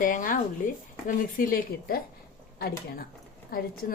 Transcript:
തേങ്ങ, ഉള്ളി ഇവ മിക്സിയിലേക്കിട്ട് അടിക്കണം. അടിച്ച്.